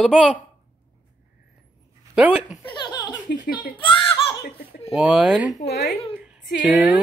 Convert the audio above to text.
The ball. Throw it. 1, 1, 2,